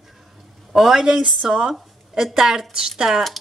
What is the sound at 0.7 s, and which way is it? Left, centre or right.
Speech, centre.